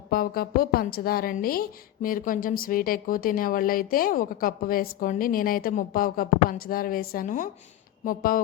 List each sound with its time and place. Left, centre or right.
0.1 s a woman's voice: left